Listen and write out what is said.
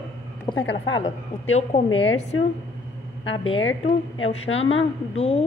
Como é que ela fala? O teu comércio aberto é o chama do.